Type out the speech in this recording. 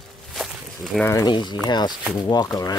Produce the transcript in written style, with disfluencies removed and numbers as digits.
This is not an easy house to walk around.